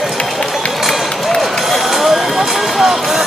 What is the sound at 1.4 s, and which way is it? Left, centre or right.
Run, centre.